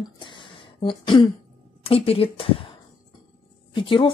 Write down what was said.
И перед пикировкой.